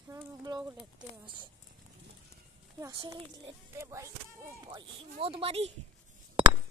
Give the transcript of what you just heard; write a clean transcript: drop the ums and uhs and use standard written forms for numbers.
हम ब्लॉग लेते हैं यहाँ से लेते भाई। ओ भाई बहुत भारी।